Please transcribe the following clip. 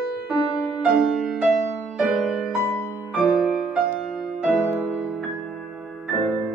(no speech)